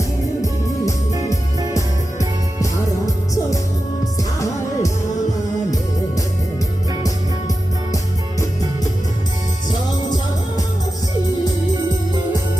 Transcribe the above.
바람처럼 살랑하네. 정처 없이.